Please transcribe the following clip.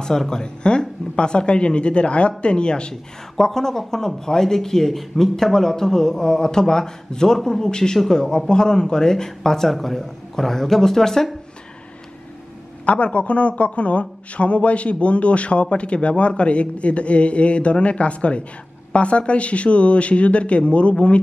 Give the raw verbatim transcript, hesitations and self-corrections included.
পাচার করে, হ্যাঁ, পাচারকারীরা নিজেদের আয়ত্তে নিয়ে আসে। কখনো কখনো ভয় দেখিয়ে, মিথ্যা বলে অথবা অথবা জোরপূর্বক শিশুকে অপহরণ করে পাচার করে করা হয়। ওকে, বুঝতে পারছেন? আবার কখনো কখনো সমবয়সী বন্ধু ও সহপাঠীকে ব্যবহার করে এ ধরনের কাজ করে। পাচারকারী শিশু শিশুদেরকে মরুভূমি।